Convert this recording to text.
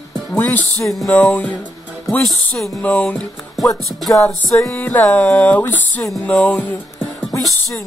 We shitting on you. We shitting on you. What you gotta say now? We shitting on you. We shitting.